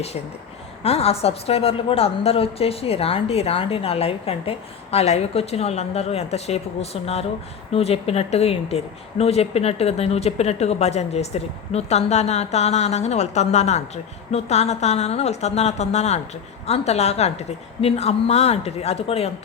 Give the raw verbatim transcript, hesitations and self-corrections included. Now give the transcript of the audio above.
చేసింది. ఆ సబ్స్క్రైబర్లు కూడా అందరూ వచ్చేసి రాండి రాండి నా లైవ్ కంటే, ఆ లైవ్కి వచ్చిన వాళ్ళందరూ ఎంతసేపు కూర్చున్నారు, నువ్వు చెప్పినట్టుగా ఇంటిరి, నువ్వు చెప్పినట్టుగా నువ్వు చెప్పినట్టుగా భజన చేస్తారు, నువ్వు తందానా తానా అనగానే వాళ్ళు తందానా అంటారు, నువ్వు తానా తానా అనగానే వాళ్ళు తందానా తందానా అంటారు, అంతలాగా అంటారు, నిన్ను అమ్మ అంటారు. అది కూడా ఎంతో.